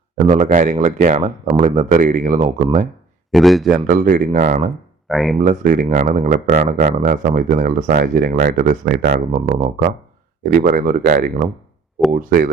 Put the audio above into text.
എന്നുള്ള കാര്യങ്ങളൊക്കെയാണ് നമ്മൾ ഇന്നത്തെ റീഡിങ്ങിൽ നോക്കുന്നത്. ഇത് ജനറൽ റീഡിംഗ് ആണ്, ടൈംലെസ് റീഡിംഗ് ആണ്. നിങ്ങൾ എപ്പോഴാണ് കാണുന്നത് ആ സമയത്ത് നിങ്ങളുടെ സാഹചര്യങ്ങളായിട്ട് റെസനേറ്റ് ആകുന്നുണ്ടോ നോക്കാം. ഇതിൽ പറയുന്ന ഒരു കാര്യങ്ങളും ഫോഴ്സ് ചെയ്ത്.